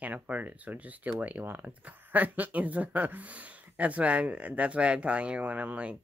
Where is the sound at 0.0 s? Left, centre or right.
Right.